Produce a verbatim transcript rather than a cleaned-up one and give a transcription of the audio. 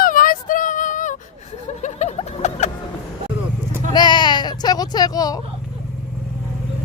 마에스트로! 네, 최고 최고.